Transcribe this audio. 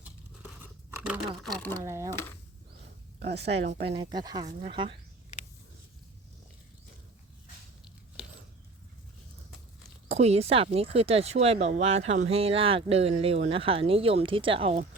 นี่ค่ะออกมาแล้ว ก็ใส่ลงไปในกระถางนะคะ ขุยสับนี่คือจะช่วยแบบว่าทำให้รากเดินเร็วนะคะ นิยมที่จะเอา